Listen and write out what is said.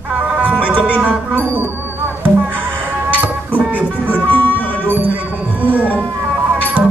ทำไมจะไม่รักลูก ลูกเปรียบเสมือนแก้วตาดวงใจของพ่อ